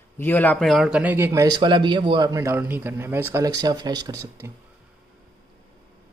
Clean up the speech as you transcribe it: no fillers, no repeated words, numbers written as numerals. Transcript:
ये वाला आपने डाउनलोड करना है, क्योंकि एक मैजिस्क वाला भी है, वो आपने डाउनलोड नहीं करना है। मैजिस्क अलग से आप फ्लैश कर सकते हो।